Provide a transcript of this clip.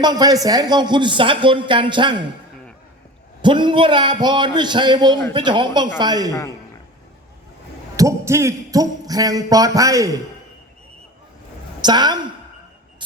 บั้งไฟแสนของคุณสากลการช่าง คุณวราพรวิชัยวงศ์เป็นเจ้าของบั้งไฟ ทุกที่ทุกแห่งปลอดภัย 3